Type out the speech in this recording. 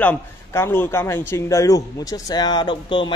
Lầm, cam lùi, cam hành trình đầy đủ, một chiếc xe động cơ máy.